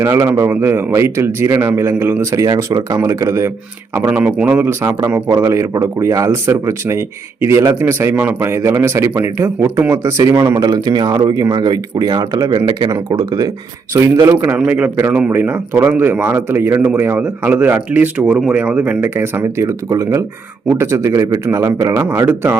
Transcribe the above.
இதனால் நம்ம வந்து வயிற்றில் ஜீரண அமிலங்கள் வந்து சரியாக சுரக்காமல் இருக்கிறது, அப்புறம் நமக்கு உணவுகள் சாப்பிடாம போகிறதால ஏற்படக்கூடிய அல்சர் பிரச்சனை, இது எல்லாத்தையுமே இது எல்லாமே சரி பண்ணிவிட்டு ஒட்டுமொத்த செரிமான மண்டலத்தையுமே ஆரோக்கியமாக வைக்கக்கூடிய ஆற்றலை வெண்டைக்காய் நமக்கு கொடுக்குது. ஸோ இந்த அளவுக்கு நன்மைகளை பெறணும் அப்படின்னா தொடர்ந்து வாரத்தில் 2 முறையாவது அல்லது அட்லீஸ்ட் ஒரு முறையாவது வெண்டைக்காயை சமைத்து எடுத்துக்கொள்ளுங்கள். ஊட்டச்சத்துக்களை பெற்று நலம் பெறலாம். அடுத்த